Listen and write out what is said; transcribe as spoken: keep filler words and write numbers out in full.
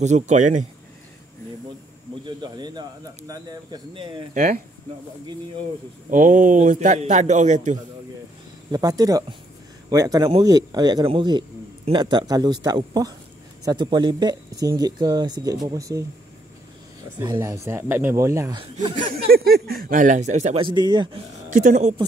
Suka je ni. Ni mujodah ni nak nak nanam bukan senang. Eh? Nak buat gini oh susah. Oh, tak tak ada orang tu. Tak ada orang. Lepas tu dok. Royak kena murid, royak kena murid. Hmm. Nak tak kalau ustaz upah satu polybag seringgit ke seringgit berapa sen? Alah ustaz, baik main bola. Alah ustaz, ustaz buat sendiri lah. Kita nak upah.